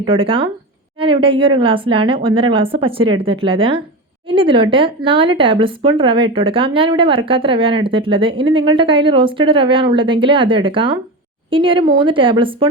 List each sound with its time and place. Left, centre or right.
0.0 s speech: right